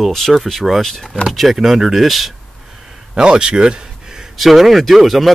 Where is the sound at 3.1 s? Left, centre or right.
Right.